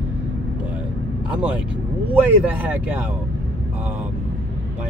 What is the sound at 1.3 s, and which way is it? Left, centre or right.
Speech, centre.